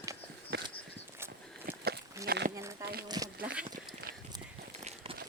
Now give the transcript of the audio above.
Hingal-hingal na tayo maglakad.